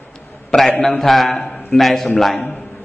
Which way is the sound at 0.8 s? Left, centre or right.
Centre.